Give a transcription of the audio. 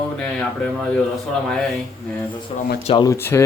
ને આપણે હમણાં જો રસોડામાં આવ્યા ને રસોડામાં ચાલુ છે.